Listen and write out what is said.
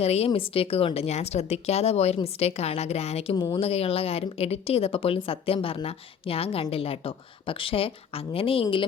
ചെറിയ മിസ്റ്റേക്ക് കൊണ്ട്, ഞാൻ ശ്രദ്ധിക്കാതെ പോയൊരു മിസ്റ്റേക്കാണ്. ആ ഗ്രാനിക്ക് 3 കൈയുള്ള കാര്യം എഡിറ്റ് ചെയ്തപ്പോൾ പോലും സത്യം പറഞ്ഞാൽ ഞാൻ കണ്ടില്ല കേട്ടോ. പക്ഷേ അങ്ങനെയെങ്കിലും.